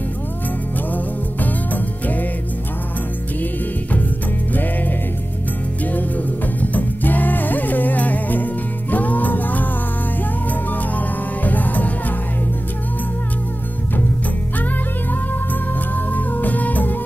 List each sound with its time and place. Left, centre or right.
5.9 s music: left
16.1 s music: left